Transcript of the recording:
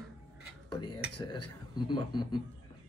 परेको छ।